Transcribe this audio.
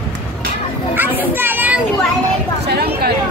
Assalamu alaikum. Shalom.